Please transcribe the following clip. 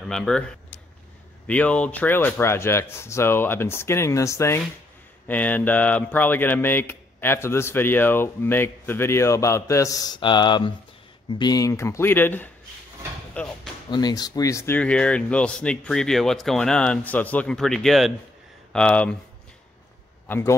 Remember? The old trailer project. So I've been skinning this thing, and I'm probably gonna make, after this video, make the video about this being completed. Oh, let me squeeze through here and a little sneak preview of what's going on. So it's looking pretty good. I'm going